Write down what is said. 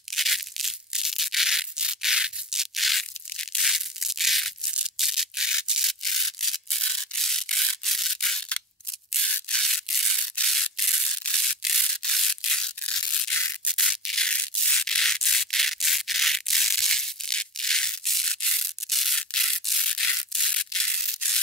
(no speech)